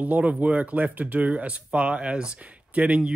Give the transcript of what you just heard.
A lot of work left to do as far as getting you